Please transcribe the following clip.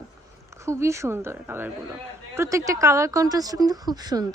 খুবই সুন্দর কালারগুলো, প্রত্যেকটা কালার কন্ট্রাস্ট কিন্তু খুব সুন্দর।